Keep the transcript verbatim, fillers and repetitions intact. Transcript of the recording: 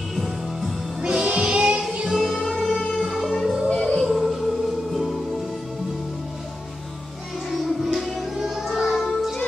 With you.